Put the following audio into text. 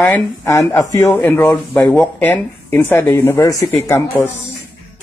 And a few enrolled by walk-in inside the university campus.